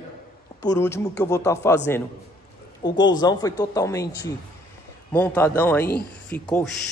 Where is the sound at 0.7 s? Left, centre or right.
Centre.